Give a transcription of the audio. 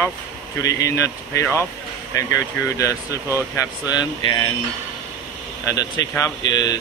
Off to the inner pair off and go to the servo capstan, and the take up is.